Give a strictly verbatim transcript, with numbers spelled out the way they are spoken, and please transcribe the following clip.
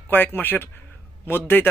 কয়েক মাসের মধ্যেই।